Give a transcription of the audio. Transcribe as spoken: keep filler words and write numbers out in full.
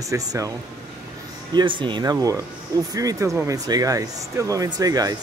Sessão. E assim, na boa, o filme tem uns momentos legais? Tem uns momentos legais.